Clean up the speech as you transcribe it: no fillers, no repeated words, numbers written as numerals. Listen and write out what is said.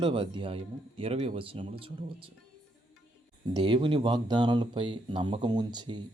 2వ అధ్యాయము 20 వచనములో చూడవచ్చు. దేవుని వాగ్దానాలపై నమ్మకం ఉంచి.